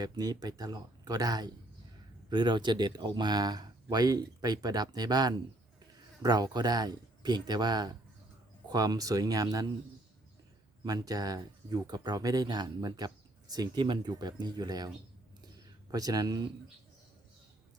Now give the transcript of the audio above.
บนี้ไปตลอดก็ได้ หรือเราจะเด็ดออกมาไว้ไปประดับในบ้าน เราก็ได้ เพียงแต่ว่า ความสวยงามนั้น มันจะอยู่กับเราไม่ได้นานเหมือนกับสิ่งที่มันอยู่แบบนี้อยู่แล้ว เพราะฉะนั้น